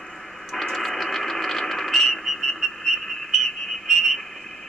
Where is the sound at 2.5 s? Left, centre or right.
Centre.